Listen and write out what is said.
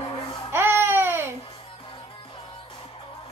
Hey!